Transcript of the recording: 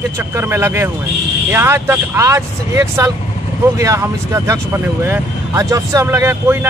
के चक्कर में लगे हुए हैं। यहाँ तक आज से एक साल हो गया हम इसके अध्यक्ष बने हुए हैं और जब से हम लगे कोई ना।